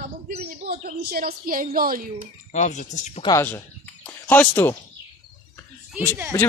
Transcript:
Bo gdyby nie było, to bym się rozpierdolił. Dobrze, coś ci pokażę. Chodź tu. Idę. Będziemy.